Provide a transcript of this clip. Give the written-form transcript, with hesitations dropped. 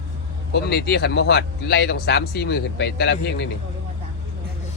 ผมนี่ที่ขันมฮอดไล่ต้อง3-4มือขึ้นไปแต่ละเพลงนี่นี่